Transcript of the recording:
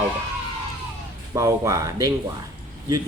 กว่า เบากว่าเด้งกว่า ยืด